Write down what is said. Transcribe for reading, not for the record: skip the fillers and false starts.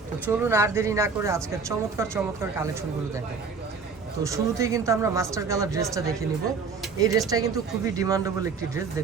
তো চলুন আর দেরি না করে আজকের চমৎকার চমৎকার কালেকশনগুলো দেখাই। তো শুরুতেই কিন্তু আমরা মাস্টার কালার ড্রেসটা দেখে নিব। এই ড্রেসটা কিন্তু খুবই ডিমান্ডেবল একটি ড্রেস।